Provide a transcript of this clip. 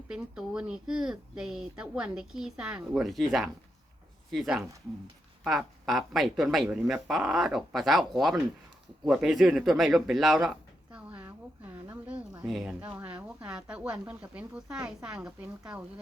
เป็นตัวนี่คือได้ตะอ้วนได้ขี่ช้าง อ้วนขี่ช้าง ขี่ช้าง ปาบไม้ต้นไม้บัดนี้แม่ปาดออกภาษาขอมันกวดไปซื่อน่ะต้นไม้ล้มเป็นราวเนาะ 9565นำเด้อบัด แม่น 9565ตาอ้วนเพิ่นก็เป็นผู้ชายช้างก็เป็นเก้าอยู่